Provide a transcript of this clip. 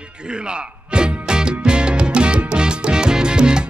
Tequila.